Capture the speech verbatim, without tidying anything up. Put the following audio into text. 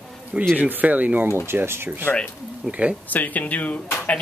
We're using fairly normal gestures. Right. Okay. So you can do any.